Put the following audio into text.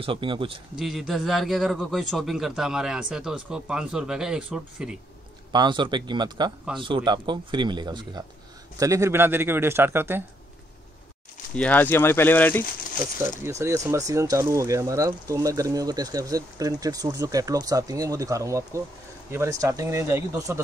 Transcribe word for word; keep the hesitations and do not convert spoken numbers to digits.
Shopping है कुछ? जी जी, दस हज़ार की अगर को, कोई शॉपिंग करता है हमारे यहाँ से तो उसको पाँच सौ रुपये का एक सूट फ्री, पाँच सौ रुपये कीमत का सूट पाँच सौ रुपये की। आपको फ्री मिलेगा उसके साथ। चलिए फिर बिना देरी के वीडियो स्टार्ट करते हैं। यह है आज की हमारी पहली वैरायटी। बस सर ये सर ये समर सीजन चालू हो गया हमारा, तो मैं गर्मियों के टेस्ट से प्रिंटेड सूट जो कैटलॉग्स आती हैं वो दिखा रहा हूँ आपको। ये हमारी स्टार्टिंग रेंज आएगी दो सौ दस।